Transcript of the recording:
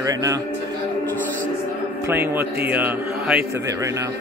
Right now, just playing with the height of it right now.